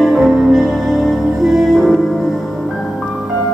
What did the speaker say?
(no speech)